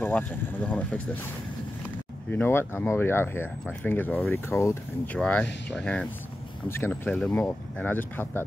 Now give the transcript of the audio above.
For watching. I'm gonna go home and fix this. You know what? I'm already out here. My fingers are already cold and dry, dry hands. I'm just gonna play a little more, and I just popped that.